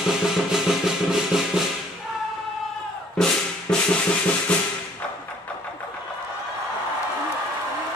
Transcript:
(no speech)